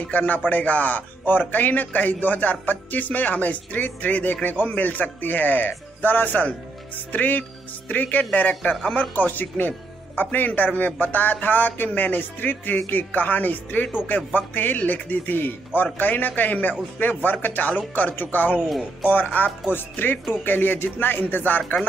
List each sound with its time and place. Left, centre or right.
0.0 s a man's voice: left
18.7 s speech: centre
19.1 s a man's voice: left